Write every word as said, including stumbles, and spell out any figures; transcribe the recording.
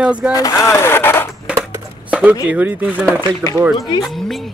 Else, guys? Oh, yeah. Spooky, who do you think's gonna take the board? Spooky? Me.